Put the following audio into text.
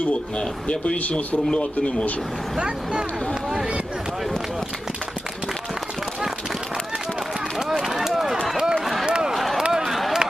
Животное. Я по-іншому сформулювати не можу.